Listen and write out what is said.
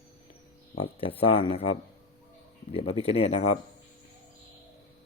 วัดจัดสร้างนะครับ เหรียญพระพิฆเนศนะครับ